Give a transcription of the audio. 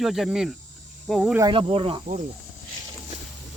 வச்ச மீன் இப்போ ஊறுகாயெல்லாம் போடுறோம். போடுங்க.